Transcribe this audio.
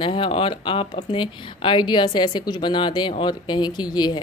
है और आप अपने आइडिया से ऐसे कुछ बना दें और कहें कि ये है।